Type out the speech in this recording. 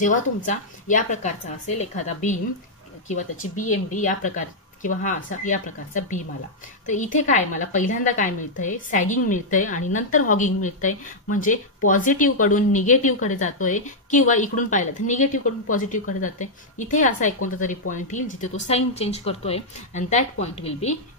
जेव्हा तुमचा या प्रकारचा असेल एखादा बीम किंवा त्याची BMD या प्रकार किंवा हा असा या प्रकारचा बीम आला, तर इथे काय मला पहिल्यांदा काय मिळतंय? सॅगिंग मिळतंय आणि नंतर हॉगिंग मिळतंय. म्हणजे पॉझिटिव्हकडून निगेटिव्हकडे जातोय किंवा इकडून पाहिलं तर निगेटिव्हकडून पॉझिटिव्हकडे जातोय. इथे असा एक कोणता तरी पॉईंट येईल जिथे तो साईन चेंज करतोय and that point will be.